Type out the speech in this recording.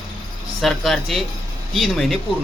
सरकारचे 3 महिने पूर्ण.